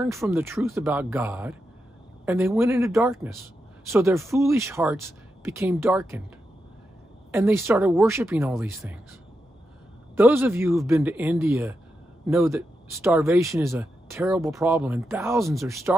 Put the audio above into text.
From the truth about God, and they went into darkness. So their foolish hearts became darkened, and they started worshiping all these things. Those of you who've been to India know that starvation is a terrible problem, and thousands are starving.